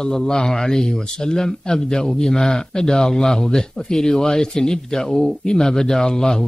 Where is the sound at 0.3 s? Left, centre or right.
Centre.